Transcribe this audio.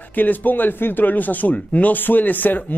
Que les ponga el filtro de luz azul. No suele ser